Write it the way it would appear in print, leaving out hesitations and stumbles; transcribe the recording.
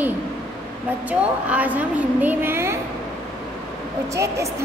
बच्चों, आज हम हिंदी में उचित स्थान।